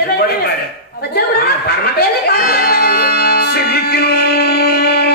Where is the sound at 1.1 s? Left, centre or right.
Left.